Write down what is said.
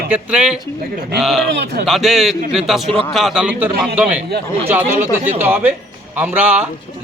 ক্ষেত্রে তাদের ক্রেতা সুরক্ষা আদালতের মাধ্যমে উচ্চ আদালতে যেতে হবে। আমরা।